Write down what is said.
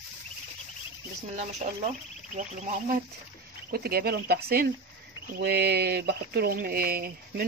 بسم الله ما شاء الله بياكلوا محمد. كنت جايبه لهم تحصين وبحط لهم.